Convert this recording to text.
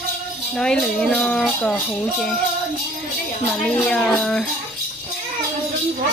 Nói lưỡi nó có hú chứ mà đi.